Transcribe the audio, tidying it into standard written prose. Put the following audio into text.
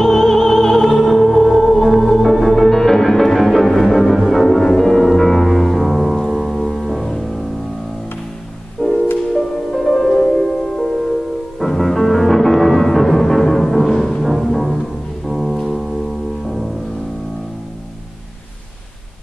(no speech)